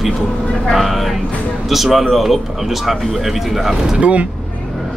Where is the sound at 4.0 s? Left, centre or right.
Right.